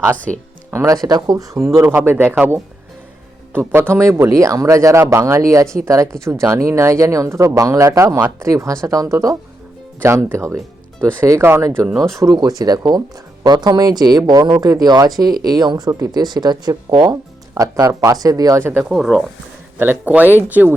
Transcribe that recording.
আসে, আমরা সেটা খুব সুন্দরভাবে দেখাবো। তো প্রথমেই বলি, আমরা যারা বাঙালি আছি তারা কিছু জানি নাই জানি, অন্তত বাংলাটা, মাতৃভাষাটা অন্তত জানতে হবে। তো সেই কারণের জন্য শুরু করছি। দেখো, প্রথমে যে বর্ণটি দেওয়া আছে এই অংশটিতে সেটা হচ্ছে ক, আর তার পাশে দেওয়া আছে দেখো র। তাহলে কয়ের যে